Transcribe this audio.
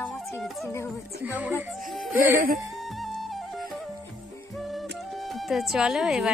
তো চলো এবার।